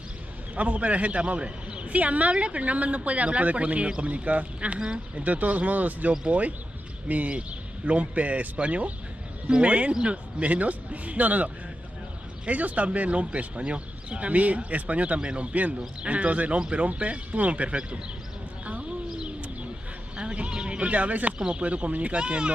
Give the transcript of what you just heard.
¿A poco pero gente amable? Sí, amable, pero nada más no puede hablar No puede porque comunicar. Ajá. Entonces, de todos modos, yo voy, mi rompe español. Voy, Menos. Menos. No, no, no. Ellos también rompe español. Sí, también. Mi español también rompiendo. Ajá. Entonces, rompe, rompe, pum, perfecto. Oh, habría que ver. Porque a veces como puedo comunicar que no.